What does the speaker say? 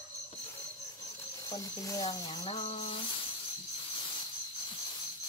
คนไปเยืองหยังเนาะ